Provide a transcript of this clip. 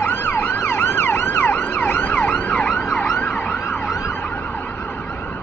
(no speech)